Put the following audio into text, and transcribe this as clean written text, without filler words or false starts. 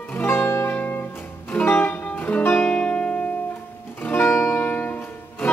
(no speech)